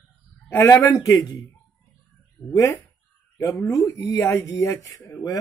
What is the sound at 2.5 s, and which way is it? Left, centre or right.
Speech, left.